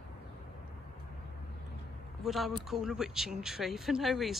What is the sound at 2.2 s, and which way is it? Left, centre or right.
Speech, centre.